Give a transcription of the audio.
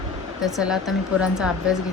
तर चला, आता मी पोरांचा अभ्यास घेते.